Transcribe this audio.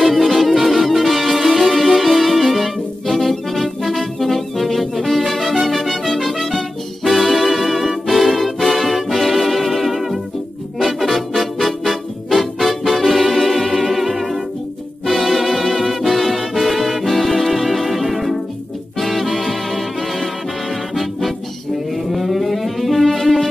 (no speech)